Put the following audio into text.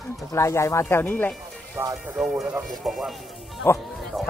ปลาใหญ่มาแถวนี้แหละ ปลาชะโดนะครับผมบอกว่ามี โอ้